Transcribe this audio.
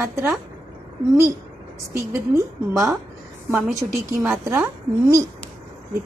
मात्रा मी। Speak with me. म, म में छोटी की मात्रा मी।